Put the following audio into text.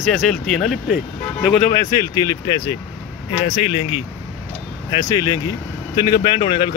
ऐसे ऐसे हिलती है ना लिफ्टें, देखो जब ऐसे हिलती है लिफ्टें, ऐसे ऐसे ही लेंगी, ऐसे ही लेंगी, तो इनका बैंड होने का भी।